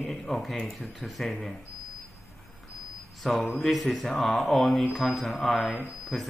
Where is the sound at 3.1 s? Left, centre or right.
Centre.